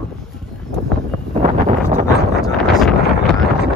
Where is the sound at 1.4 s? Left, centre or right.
Right.